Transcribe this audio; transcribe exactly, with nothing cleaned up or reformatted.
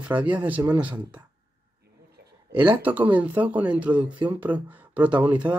Cofradías de Semana Santa. El acto comenzó con la introducción pro- protagonizada.